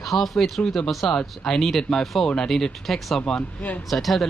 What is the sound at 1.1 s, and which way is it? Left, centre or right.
Speech, centre.